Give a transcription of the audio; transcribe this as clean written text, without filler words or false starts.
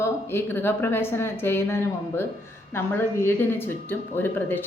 ഈ ഗൃഹപ്രവേശനം ചെയ്യുന്നതിന് മുമ്പ് നമ്മൾ വീടിന് ചുറ്റും ഒരു പ്രദക്ഷിണം.